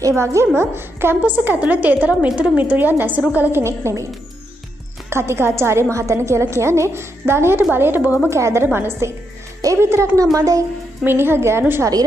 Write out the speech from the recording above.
ඒ වගේම කැම්පස් එක ඇතුළත ඒ තරම් මිතුරු මිතුරියන් ඇසුරු කළ කෙනෙක් නෙමෙයි. කතිකාචාර්ය මහතන කියලා කියන්නේ ධනයට බලයට බොහොම කෑදර මනුස්සෙක්. ඒ විතරක් නම් මදයි. මිනිහා ගෑනු ශරීර